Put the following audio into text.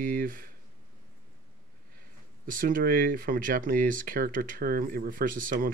The tsundere from a Japanese character term, it refers to someone